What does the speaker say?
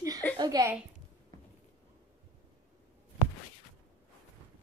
Okay.